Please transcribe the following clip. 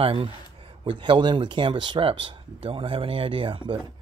Held in with canvas straps. Don't have any idea, but.